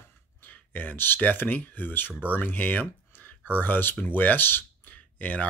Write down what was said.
And Stephanie, who is from Birmingham, her husband Wes, and our